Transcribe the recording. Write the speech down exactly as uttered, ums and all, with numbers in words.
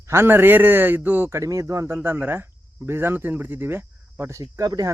ಹಣ್ಣು ರೇರ್ ಇದ್ದು ಕಡಿಮೆ ಇದ್ದು ಅಂತಂತಂದ್ರೆ ಬೀಜನೂ ತಿಂದ್ಬಿಡ್ತಿದ್ದೀವಿ. ಬಟ್ ಸಿಕ್ಕಾಪಟ್ಟೆ.